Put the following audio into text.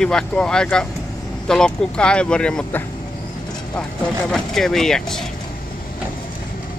Vaikka on aika tolokku kaivuri, mutta tahtoo käydä keviäksi.